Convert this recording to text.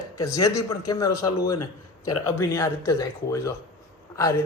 કે જેદી પણ કેમેરો ચાલુ હોય ને ત્યારે અભિની આ રીતે જ આખું હોય. જો આ રીતે.